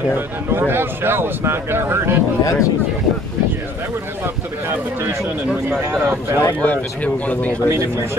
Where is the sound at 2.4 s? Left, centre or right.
Left.